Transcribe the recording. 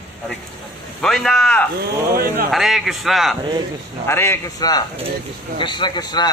Hare Krishna Govinda Hare Krishna Hare Krishna Hare Krishna Krishna Krishna.